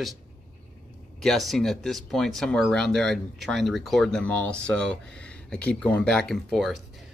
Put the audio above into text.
Just guessing at this point, somewhere around there. I'm trying to record them all, so I keep going back and forth.